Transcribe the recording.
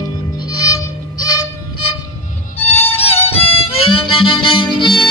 (no speech)